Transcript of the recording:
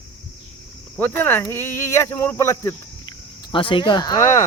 होते ना, ही असे मुरप लागतात. असं आहे का? हा.